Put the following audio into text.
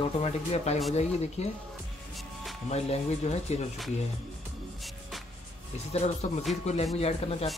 Automatically apply हो जाएगी। देखिए हमारी लैंग्वेज जो है चेंज हो चुकी है। इसी तरह दोस्तों मज़ीद कोई लैंग्वेज ऐड करना चाहते